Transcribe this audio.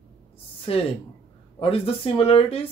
Same. What is the similarities?